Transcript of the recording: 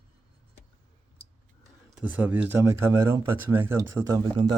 To co, wjeżdżamy kamerą, patrzymy jak tam, co tam wygląda.